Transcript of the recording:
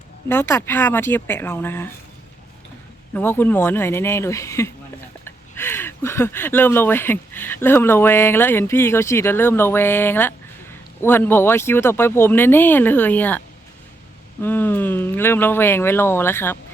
แล้วตัดภาพมาที่แปะเรานะคะ หนูว่าคุณหมอเหนื่อยแน่ๆเลย เริ่มระแวง เริ่มระแวงแล้วเห็นพี่เขาฉีดแล้วเริ่มระแวงแล้ว อ้วนบอกว่าคิวต่อไปผมแน่ๆเลยอ่ะ เริ่มระแวงไว้รอแล้วครับ